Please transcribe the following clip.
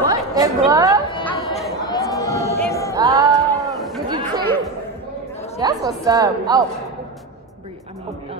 What? It's glove? Oh, did you cheat? That's what's up. Oh.